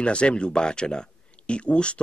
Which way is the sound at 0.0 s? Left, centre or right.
Left.